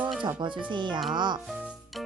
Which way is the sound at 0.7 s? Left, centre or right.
Right.